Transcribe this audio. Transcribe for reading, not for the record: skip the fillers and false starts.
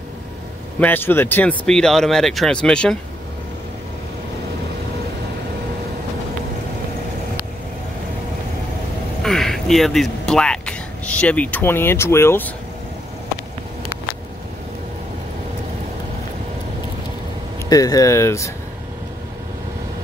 Matched with a 10-speed automatic transmission. You have these black Chevy 20-inch wheels. It has